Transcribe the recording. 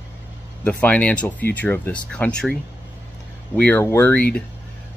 the financial future of this country. We are worried.